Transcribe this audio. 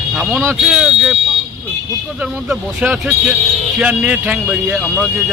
এমন আছে যে ফুটপাতের মধ্যে বসে আছে, চেয়ার নিয়ে ঠ্যাং বেরিয়ে। আমরা যে।